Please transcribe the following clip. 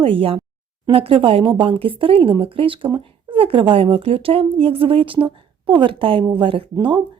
Я. Накриваємо банки стерильними кришками, закриваємо ключем, як звично, повертаємо вверх дном.